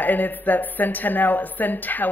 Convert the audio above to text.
And it's that Centella